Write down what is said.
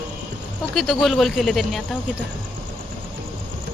Okay, तर गोल गोल केले त्यांनी आता. ओके, तर.